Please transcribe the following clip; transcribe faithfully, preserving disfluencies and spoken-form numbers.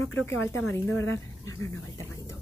No creo que va el tamarindo, ¿verdad? No, no, no va el tamarindo.